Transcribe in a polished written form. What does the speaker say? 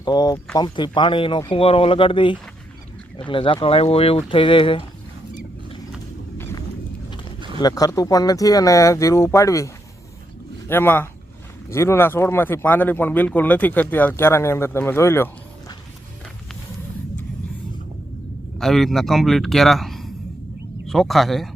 તો પંપથી પાણીનો ફુવારો લગાડી દઈ એટલે ઝાકળ આવ્યો એવું જ થઈ જાય છે, એટલે ખરતું પણ નથી. અને જીરું ઉપાડવી એમાં જીરુના છોડમાંથી પાંદડી પણ બિલકુલ નથી ખરતી. આ ક્યારાની અંદર તમે જોઈ લો, આવી રીતના કમ્પ્લીટ કેરા ચોખ્ખા છે.